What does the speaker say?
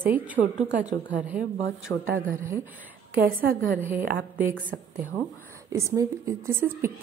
ही छोटू का जो घर है बहुत छोटा घर है। कैसा घर है आप देख सकते हो। इसमें this is.